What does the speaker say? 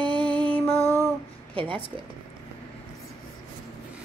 Okay, that's good.